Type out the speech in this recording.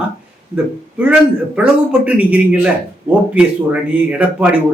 இந்த பிளவுபட்டு நிற்கிறீங்கல்ல, ஓபிஎஸ் ஒரு அணி, எடப்பாடி ஒரு